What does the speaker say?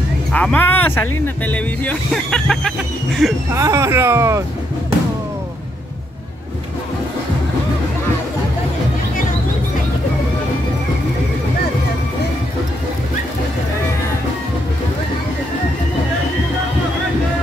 Amá, salí en la televisión. ¡Vámonos!